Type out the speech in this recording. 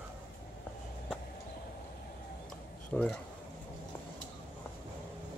So yeah.